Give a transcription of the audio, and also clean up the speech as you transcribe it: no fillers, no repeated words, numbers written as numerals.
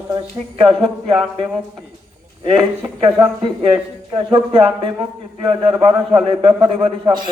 শিক্ষা শক্তি আনবে মুক্তি। এই শিক্ষা শান্তি, এই শিক্ষা শক্তি আনবে মুক্তি 2012 সালে ব্যাপারী বাড়ির সামনে।